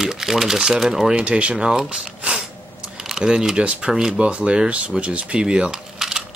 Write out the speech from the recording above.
One of the 7 orientation algs, and then you just permute both layers, which is PBL.